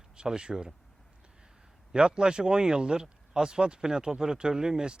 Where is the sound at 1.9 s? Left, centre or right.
Right.